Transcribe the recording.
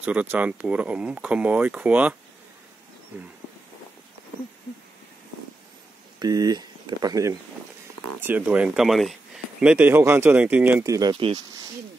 Churachandpur a awm Khawmawi khua pi te pahnihin chiah duai an kam a ni. Meitei ho khan chuan engtin nge an tih le pi?